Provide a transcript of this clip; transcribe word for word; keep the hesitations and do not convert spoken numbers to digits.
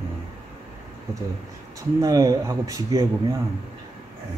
그래도 첫날하고 비교해 보면.